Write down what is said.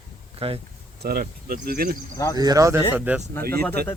काय? चराट बदलू दे ना. हे राहू द्या सध्या. इथं.